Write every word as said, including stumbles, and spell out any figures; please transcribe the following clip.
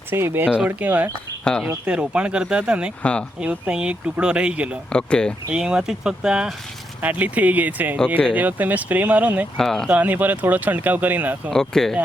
છે એ બે છોડ કેવા, હા. એ વખતે રોપણ કરતા હતા ને, હા એ વખતે અહીંયા એક ટુકડો રહી ગયેલો. ઓકે. એમાંથી જ ફક્ત આ આટલી થઈ ગઈ છે. ઓકે. જે વખતે મેં સ્પ્રે મારો ને, હા તો આની પર થોડો છંટકાવ કરી નાખો. ઓકે.